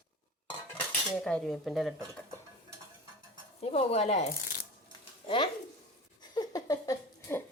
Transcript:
ഇനി കരിവേപ്പിന്റെ ഇല ഇട്ട് കൊടുക്കാം. നീ പോകുമല്ലേ? ഏ?